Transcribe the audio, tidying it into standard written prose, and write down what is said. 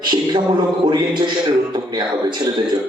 শিক্ষামূলক ওরিয়েন্টেশনের উদ্যোগ নেওয়া হবে ছেলেদের জন্য।